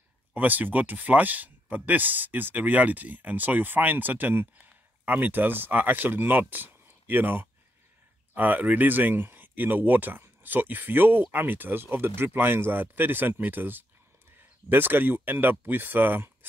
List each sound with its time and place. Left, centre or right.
0.3 s speech: right